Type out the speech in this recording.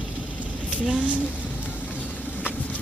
Là.